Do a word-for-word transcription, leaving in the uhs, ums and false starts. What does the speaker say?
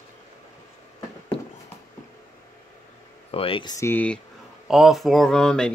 Oh, you can see all four of them, and.